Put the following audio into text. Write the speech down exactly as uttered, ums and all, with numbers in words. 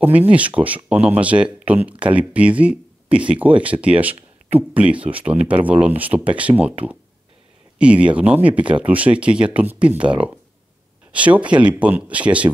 Ο Μηνίσκος ονόμαζε τον Καλλιππίδη πίθηκο εξαιτίας του πλήθους των υπερβολών στο παίξιμό του. Η ίδια γνώμη επικρατούσε και για τον Πίνδαρο. Σε όποια λοιπόν σχέση